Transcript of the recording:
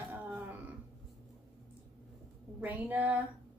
Raina.